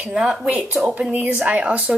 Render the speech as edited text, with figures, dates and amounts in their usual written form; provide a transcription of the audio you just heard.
Cannot wait to open these. I also